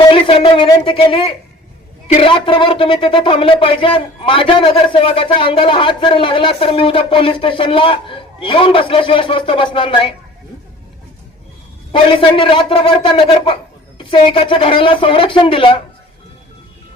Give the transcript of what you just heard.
पोलिसांना विनंती केली की रात्रभर तुम्ही तिथे थांबलं पाहिजे. माझ्या नगरसेवकाच्या अंगाला हात जर लागला तर मी उद्या पोलीस स्टेशनला येऊन बसल्याशिवाय स्वस्त बसणार नाही. पोलिसांनी रात्रभर त्या नगरसेवकाच्या घराला संरक्षण दिलं.